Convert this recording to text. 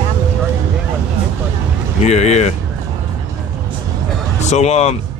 Yeah. So.